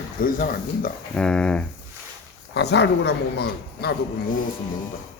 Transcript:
더 이상 안 준다. 예. 한 살 주고 나면 막 나도 무거워서 먹는다.